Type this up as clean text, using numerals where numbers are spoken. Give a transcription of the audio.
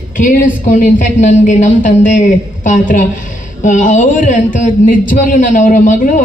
ಕೇಳಿಸ್ಕೊಂಡು, ಇನ್ಫ್ಯಾಕ್ಟ್ ನನಗೆ ನಮ್ಮ ತಂದೆ ಪಾತ್ರ, ಅವರಂತೂ ನಿಜವಾಗ್ಲೂ ನಾನು ಅವರ ಮಗಳು.